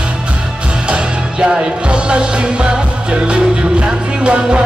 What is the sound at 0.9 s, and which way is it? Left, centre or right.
Music, right.